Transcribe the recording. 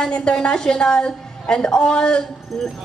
International and all.